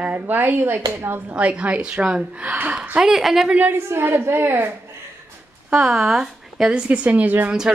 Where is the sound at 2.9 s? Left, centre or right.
Centre.